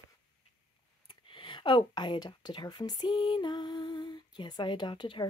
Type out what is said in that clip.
Oh, I adopted her from Cena. Yes, I adopted her.